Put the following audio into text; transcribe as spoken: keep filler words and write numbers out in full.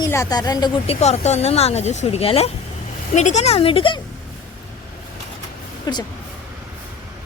ഇല്ലാത്ത എന്റെ കുട്ടി പുറത്ത് വന്ന് മാങ്ങ ജ്യൂസ് കുടിക്കാം അല്ലേ? മിടുക്കനാ, മിടുക്കൻ. കുടിച്ചോ.